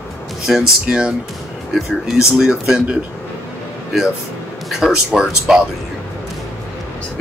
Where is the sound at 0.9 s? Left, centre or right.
Centre.